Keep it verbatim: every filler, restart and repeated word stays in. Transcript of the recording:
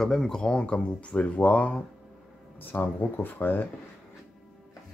Quand même grand, comme vous pouvez le voir. C'est un gros coffret.